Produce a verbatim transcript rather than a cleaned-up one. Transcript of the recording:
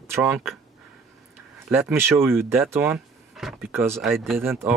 Trunk. Let me show you that one because I didn't.